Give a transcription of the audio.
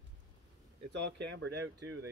It's all cambered out too.